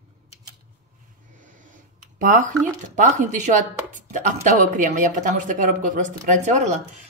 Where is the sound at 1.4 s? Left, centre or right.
Right.